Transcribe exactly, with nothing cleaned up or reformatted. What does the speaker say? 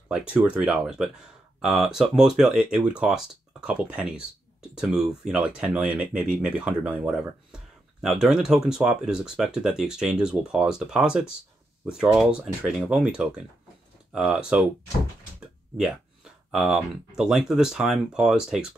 Like two or three dollars. But uh, so most people, it, it would cost a couple pennies to move, you know, like ten million, maybe, maybe a hundred million, whatever. Now, during the token swap, it is expected that the exchanges will pause deposits, withdrawals, and trading of O M I token. Uh, so, yeah. Um, the length of this time pause takes